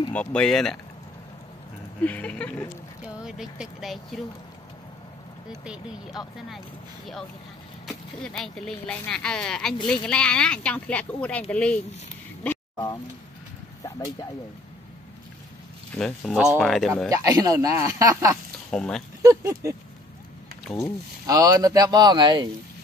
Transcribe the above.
មកបេនេះ ចូលដូចទឹកដែលជ្រុះគឺទេឌឺយីអកទៅណាយីអកគេថាក្អឿនឯងទៅលេងកន្លែងណាអើអញទៅលេងកន្លែងណាអញចង់ធ្លាក់ក្អួតឯងទៅលេង បងចាក់ដីចាក់អីហើយ មើលមើលស្វាយទៅមើល ចាក់អីនៅណា ធំហ៎អូ អូនៅផ្ទះបងហី។